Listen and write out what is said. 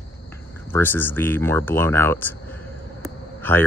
Versus the more blown out, higher.